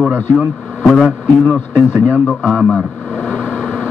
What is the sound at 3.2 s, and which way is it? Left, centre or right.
Vehicle, left.